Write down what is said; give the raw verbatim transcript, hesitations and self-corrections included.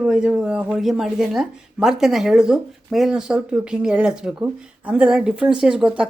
ಇದು ಹೋಳ್ಗೆ ಮಾಡಿದ್ದೇನಲ್ಲ, ಮರ್ತೇನೆ ಹೇಳೋದು. ಮೇಲೆ ಒಂದು ಸ್ವಲ್ಪ ಇವಕ್ಕೆ ಹಿಂಗೆ ಎಳ್ಳು ಹಚ್ಚಬೇಕು, ಅಂದ್ರೆ ಡಿಫ್ರೆನ್ಸ್ ಗೊತ್ತಾಗ್ತದೆ.